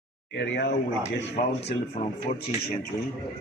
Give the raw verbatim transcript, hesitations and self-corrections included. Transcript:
Area with this fountain from fourteenth century.